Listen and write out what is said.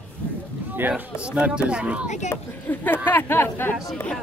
Yeah, it's not Disney. Okay.